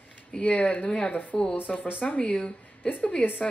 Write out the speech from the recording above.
Yeah, then we have the Fool. So for some of you, this could be a